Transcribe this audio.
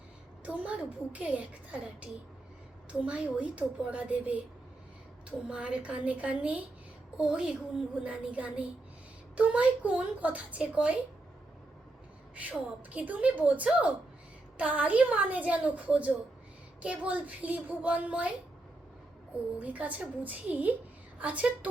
তোমার বুকের একতারাটি তোমায় ওই তো পড়া দেবে, তোমার কানে কানে ওরই গুনগুনানি গানে তোমায় কোন কথা যে কয়। সব কি তুমি বোঝো? তারই মানে যেন খোঁজো কেবল ত্রিভুবনময়। ওরই কাছে বুঝি আছে।